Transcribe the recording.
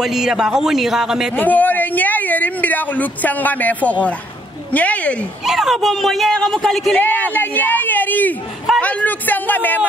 Wali raba, xa wo ni xa xamɛ tagi. N boore, ɲɛ yeri n biraxi luxe n xamɛ fɔxɔ ra? Ɲɛ yeri. I naxa bɔnbɔ ɲɛ xa mu calculer. E la ɲɛ yeri. Xa luxe n xamɛ